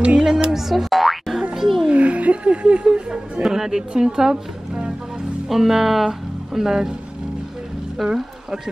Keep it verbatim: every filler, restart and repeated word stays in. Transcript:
Milan, I'm so happy. On a des teen tops. On a, on a, euh, ok.